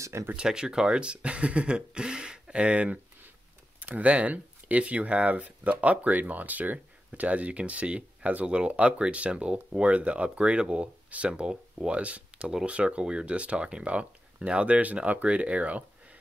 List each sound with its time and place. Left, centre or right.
0.0 s speech: right
0.3 s speech: centre